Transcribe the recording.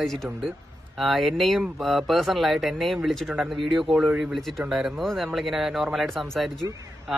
എന്നെയും പേഴ്സണലായിട്ട് എന്നെയും വിളിച്ചിട്ടുണ്ടായിരുന്നു, വീഡിയോ കോൾ വഴി വിളിച്ചിട്ടുണ്ടായിരുന്നു. നമ്മളിങ്ങനെ നോർമലായിട്ട് സംസാരിച്ചു.